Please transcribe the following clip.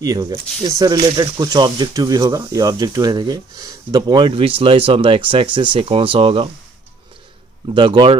ये हो गया। इससे रिलेटेड कुछ ऑब्जेक्टिव भी होगा। ये ऑब्जेक्टिव है, देखिए, the point which lies on the x axis, ये कौन सा होगा? The